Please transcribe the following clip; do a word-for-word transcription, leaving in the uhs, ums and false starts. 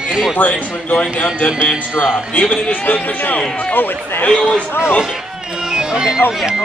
Any brakes when going down Dead Man's Drop. Even in his big machines. Oh, it's that. They always book it. Okay. Oh, yeah.